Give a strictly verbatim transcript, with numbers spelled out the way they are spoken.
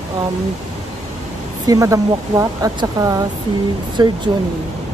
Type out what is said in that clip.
Um, si Madam Wakwak at saka si Sir Johnny.